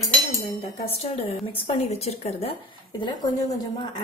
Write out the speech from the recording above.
நம்ம இந்த custard mix பண்ணி வச்சிருக்கிறத இதில் கொஞ்சம் கொஞ்சமாக.